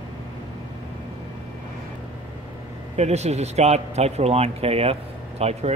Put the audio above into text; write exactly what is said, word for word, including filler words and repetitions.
Okay, this is the Scott TitroLine K F titrator.